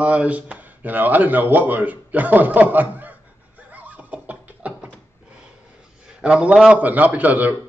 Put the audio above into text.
Eyes. You know, I didn't know what was going on. And I'm laughing, not because it